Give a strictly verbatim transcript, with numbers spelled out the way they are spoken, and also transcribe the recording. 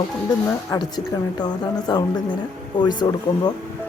Sound ഇന്ന് അടച്ചിരിക്കുകയാണ് കേട്ടോ. അതാണ് സൗണ്ട് ഇങ്ങനെ വോയിസ് കൊടുക്കുമ്പോൾ.